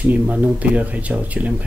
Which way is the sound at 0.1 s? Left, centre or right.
Centre.